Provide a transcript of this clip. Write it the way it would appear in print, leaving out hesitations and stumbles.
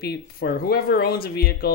For whoever owns a vehicle.